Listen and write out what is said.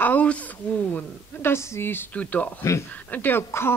Ausruhen, das siehst du doch. Der Koch.